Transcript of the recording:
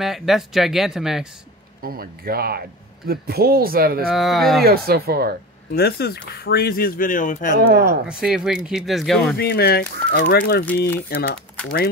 That's Gigantamax. Oh my god. The pulls out of this video so far. This is craziest video we've had in a while. Let's see if we can keep this going. Two VMAX, a regular V, and a Rainbow.